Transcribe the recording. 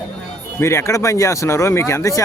మీరు ఎక్కడ పని చేస్తున్నారు? మీకు ఎంత?